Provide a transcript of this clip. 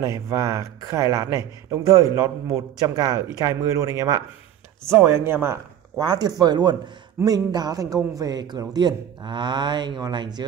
Này và khai lát này, đồng thời lót 100k ở x20 luôn anh em ạ. Rồi anh em ạ, quá tuyệt vời luôn. Mình đã thành công về cửa đầu tiên. Đấy, ngon lành chưa?